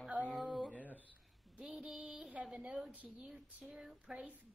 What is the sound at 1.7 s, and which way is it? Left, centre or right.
A woman's voice, right.